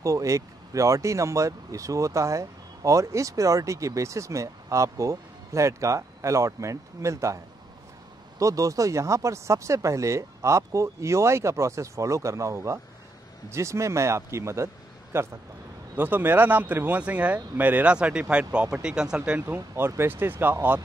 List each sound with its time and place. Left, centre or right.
0.0 s speech: right
8.4 s speech: right; by 19.4 s centre
19.4 s speech: right